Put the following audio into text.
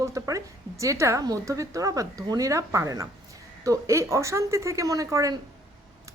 বলতে পারে, যেটা মধ্যবিত্তরা বা ধনীরা পারে না। তো এই অশান্তি থেকে মনে করেন।